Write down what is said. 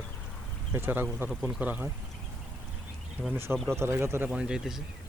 এই চারাগুলো রোপণ করা হয়। এখানে সব গাতারে গাতারে পানি যাইতেছে।